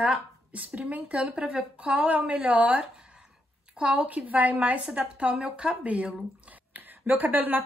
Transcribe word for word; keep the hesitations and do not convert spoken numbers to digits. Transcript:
Experimentando pra ver qual é o melhor, qual que vai mais se adaptar ao meu cabelo. Meu cabelo